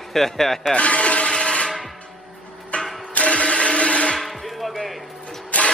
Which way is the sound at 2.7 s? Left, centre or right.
Left.